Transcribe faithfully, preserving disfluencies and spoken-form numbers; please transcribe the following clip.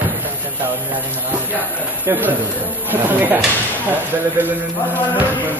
Isang isang tao na lagi nakangiti. Dala-dala na nila.